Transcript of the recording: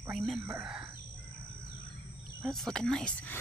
Remember. But it's looking nice.